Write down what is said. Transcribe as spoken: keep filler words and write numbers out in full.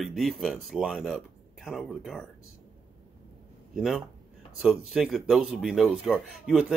Defense line up kind of over the guards, you know? So you think that those would be nose guard. You would think.